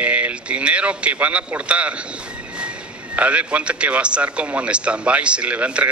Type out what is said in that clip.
El dinero que van a aportar, haz de cuenta que va a estar como en stand-by, se le va a entregar.